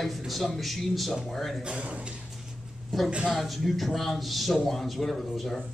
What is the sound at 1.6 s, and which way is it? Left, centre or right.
Speech, right.